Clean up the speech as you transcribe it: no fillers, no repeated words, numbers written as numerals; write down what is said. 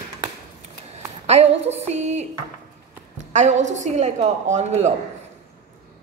I also see like a envelope.